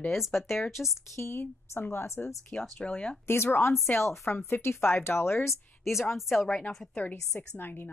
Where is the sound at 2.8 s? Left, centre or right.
Left.